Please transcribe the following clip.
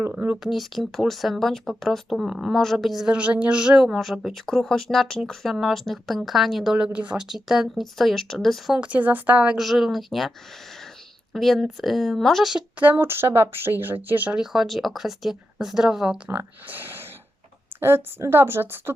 Lub niskim pulsem, bądź po prostu może być zwężenie żył, może być kruchość naczyń krwionośnych, pękanie dolegliwości tętnic, co jeszcze? Dysfunkcje zastawek żylnych, nie? Więc może się temu trzeba przyjrzeć, jeżeli chodzi o kwestie zdrowotne. Dobrze, co